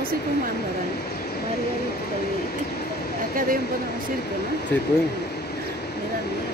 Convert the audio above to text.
No sé cómo andarán. María también. Acá deben poner un circo, ¿no? Sí, pues. Me da miedo.